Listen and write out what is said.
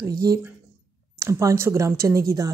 तो ये 500 ग्राम चने की दाल।